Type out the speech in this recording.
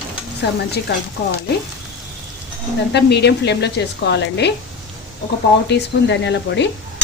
ఒకసారి మంచిగా కలుపుకోవాలి. ఇదంతా మీడియం ఫ్లేమ్లో చేసుకోవాలండి. ఒక పావు టీ స్పూన్ ధనియాల పొడి.